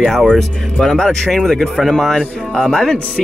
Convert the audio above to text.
Hours, but I'm about to train with a good friend of mine. I haven't seen